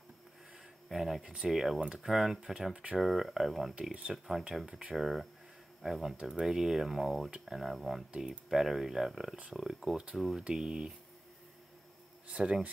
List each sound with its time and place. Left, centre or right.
0.8 s speech: centre
1.2 s speech: right
1.5 s speech: centre
2.7 s speech: centre
3.0 s speech: centre
4.9 s speech: centre
12.3 s speech: right